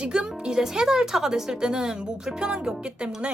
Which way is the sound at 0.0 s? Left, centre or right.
Centre.